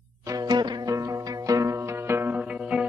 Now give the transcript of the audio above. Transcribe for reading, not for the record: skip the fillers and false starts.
(no speech)